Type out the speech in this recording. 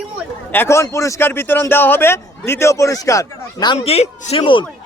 এখন পুরস্কার বিতরণ দেওয়া হবে। দ্বিতীয় পুরস্কার, নাম কি? শিমুল।